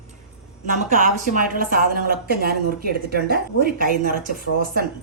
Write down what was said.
നമുക്ക് ആവശ്യമായിട്ടുള്ള സാധനങ്ങളൊക്കെ ഞാൻ നുറുക്കിയെടുത്തിട്ടുണ്ട്. ഒരു കൈ നിറച്ച് ഫ്രോസൺ